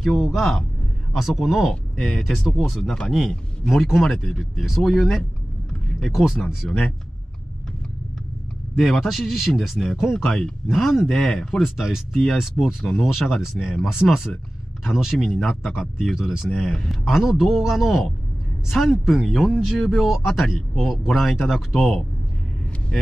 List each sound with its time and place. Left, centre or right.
0.0 s speech: centre
1.1 s speech: centre
1.7 s speech: centre
6.6 s speech: centre
8.7 s a man's voice: centre
10.2 s speech: centre
10.7 s speech: centre
11.6 s speech: centre
12.1 s speech: centre
12.4 s speech: centre
15.6 s speech: centre
16.6 s speech: centre
16.9 s speech: centre
21.7 s speech: centre